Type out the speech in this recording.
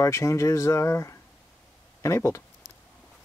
Changes are enabled.